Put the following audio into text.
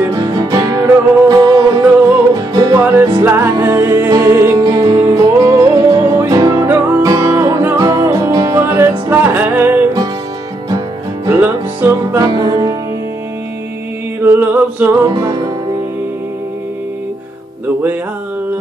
You don't know what it's like. Oh, you don't know what it's like to love somebody, to love somebody the way I love.